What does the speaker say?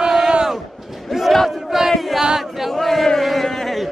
It's got to be away.